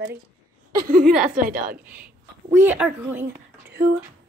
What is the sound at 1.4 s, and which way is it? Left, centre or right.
Speech, right.